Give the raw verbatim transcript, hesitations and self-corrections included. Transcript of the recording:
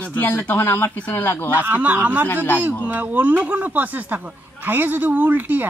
মিষ্টি আনলে তখন আমার পিছনে লাগো, আজকে তোমার আমার আমার পিছনে আমি যদি লাগবো। অন্য কোনো প্রসেস থাকো, খাইয়ে যদি উল্টি।